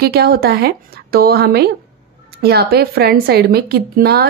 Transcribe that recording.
क्या होता है तो हमें यहाँ पे फ्रंट साइड में कितना